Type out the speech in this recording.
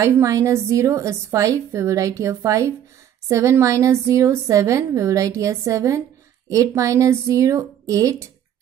5 minus 0 is 5, we will write here 5. 7 minus 0, 7, we will write here 7. 8 minus 0, 8.